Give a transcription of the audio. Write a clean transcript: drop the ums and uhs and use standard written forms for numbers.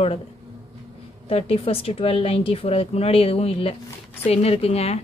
31/12/94, அதுக்கு முன்னாடி எதுவும் இல்லை. ஸோ என்ன இருக்குங்க?